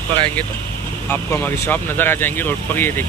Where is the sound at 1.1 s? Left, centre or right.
Centre.